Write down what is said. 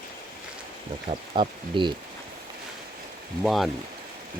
นะครับ อัปเดต บ้าน